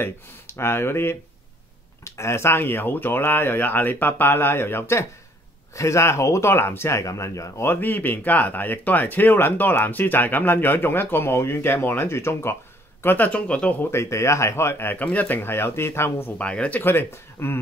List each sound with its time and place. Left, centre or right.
0.0 s speech: left
7.6 s speech: left
13.0 s speech: left
13.8 s speech: left
15.0 s speech: left
16.3 s speech: left
16.8 s speech: left